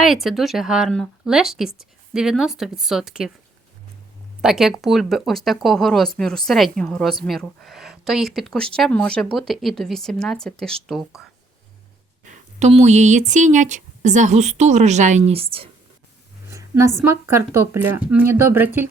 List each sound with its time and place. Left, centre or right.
0.0 s speech: centre
4.4 s speech: centre
12.2 s speech: right
16.5 s speech: centre